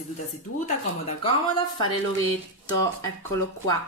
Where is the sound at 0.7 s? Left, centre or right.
Left.